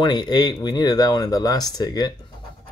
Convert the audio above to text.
28, we needed that one in the last ticket.